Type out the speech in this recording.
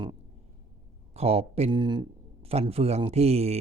ขอบเป็นฟันเฟืองที่